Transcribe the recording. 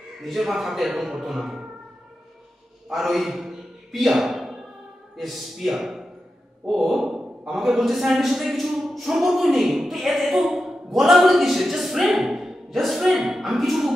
নিজের মা থাকলে এরকম করতো না কেউ। আর ওই পিয়া, এস পিয়া, ও আমাকে বলছে স্যান্ডির সাথে কিছু সম্পর্কই নেই। তো এত গলাগলি কিসের? Just friend, just friend. আমি কিছু।